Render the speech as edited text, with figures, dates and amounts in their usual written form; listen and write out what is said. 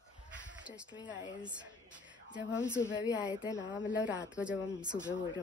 Trust me guys, जब हम सुबह भी आए थे ना, मतलब रात को जब हम सुबह बोल रहे।